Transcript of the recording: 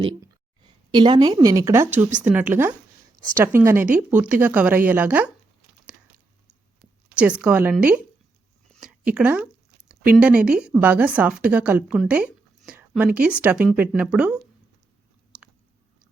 ఇలానే నేను ఇక్కడ చూపిస్తున్నట్లుగా స్టఫింగ్ అనేది పూర్తిగా కవర్ అయ్యేలాగా చేసుకోవాలండి. ఇక్కడ పిండి అనేది బాగా సాఫ్ట్గా కలుపుకుంటే మనకి స్టఫింగ్ పెట్టినప్పుడు.